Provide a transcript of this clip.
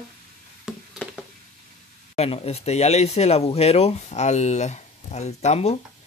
Bueno, ya le hice el agujero al tambo.